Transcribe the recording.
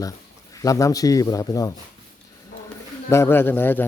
ลำน้ำชีพุ่นล่ะครับพี่น้อง ได้บ่ได้จังไดจัง